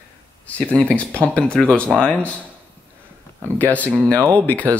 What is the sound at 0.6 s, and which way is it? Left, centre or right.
Speech, centre.